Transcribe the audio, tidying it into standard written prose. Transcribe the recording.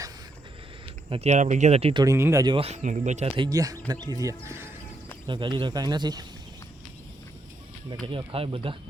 અત્યારે આપણે ગયા હતા ટીટોડીની ઈંડા જોવા. મેં કીધું બચ્ચા થઈ ગયા, નથી થયા. તો કે હજી તો કાંઈ નથી. એટલે કે જો ખાય બધા.